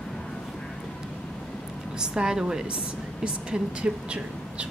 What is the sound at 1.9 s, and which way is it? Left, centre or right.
Speech, centre.